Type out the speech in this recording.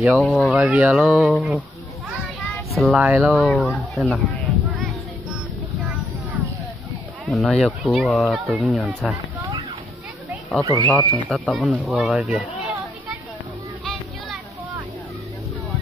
Vô vai via lô slide lô thế nào nó giờ cú tụi mình nhận sai ở tụi lo chúng ta tập nó vai via.